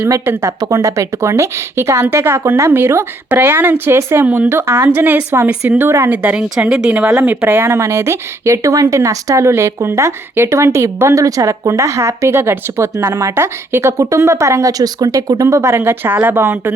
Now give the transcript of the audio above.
హెల్మెట్ని తప్పకుండా పెట్టుకోండి. ఇక అంతేకాకుండా మీరు ప్రయాణం చేసే ముందు ఆంజనేయ స్వామి సింధూరాన్ని ధరించండి. దీనివల్ల మీ ప్రయాణం అనేది ఎటువంటి నష్టాలు లేకుండా, ఎటువంటి ఇబ్బందులు జరగకుండా హ్యాపీగా గడిచిపోతుంది అనమాట. ఇక కుటుంబ పరంగా చూసుకుంటే కుటుంబ పరంగా చాలా బాగుంటుంది.